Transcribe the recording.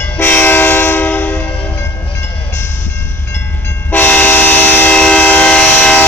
(no speech)